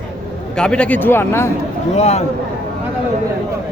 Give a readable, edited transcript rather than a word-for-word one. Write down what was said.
গাবিটা কি জোয়ান না? জোয়ান।